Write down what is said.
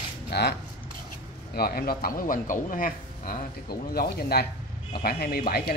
Đó. Rồi em đo tổng cái hoành cũ nữa ha. Đó, cái cũ nó gối trên đây là khoảng 27 cho.